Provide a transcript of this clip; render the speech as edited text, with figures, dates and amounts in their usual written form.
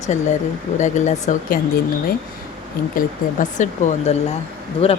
ಚಲ್ಲರು ಪೂರಗಲ ಸೌಖ್ಯ ಅಂದಿನ್ನುವೆ. ಎಂಕಲಿತ್ತೆ ಬಸ್ಸುಡ್ ಪೋವೊಂದುಲ್ಲ ದೂರ.